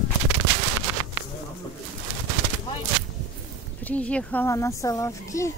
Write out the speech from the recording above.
Приехала на Соловки.